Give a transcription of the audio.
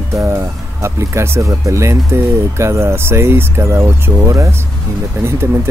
Aplicarse repelente cada 6, cada 8 horas, independientemente.